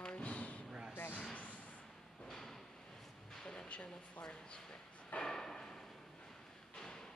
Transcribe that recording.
Horse Wrecks. Collection of forest wrecks.